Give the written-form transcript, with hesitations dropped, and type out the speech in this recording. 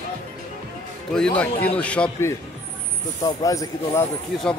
Tô indo aqui no shopping Total Brás, aqui do lado aqui, só.